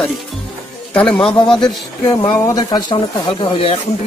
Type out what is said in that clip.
পারি, তাহলে মা বাবাদের কাজটা অনেকটা হালকা হয়ে যায়। এখন থেকে।